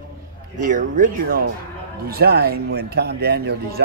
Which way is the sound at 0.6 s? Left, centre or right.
Right.